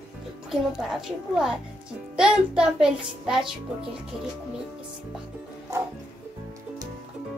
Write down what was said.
Porque não parava de pular de tanta felicidade, porque ele queria comer esse pão.